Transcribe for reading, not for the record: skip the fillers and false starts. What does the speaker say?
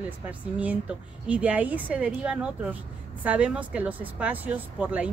El esparcimiento, y de ahí se derivan otros. Sabemos que los espacios por la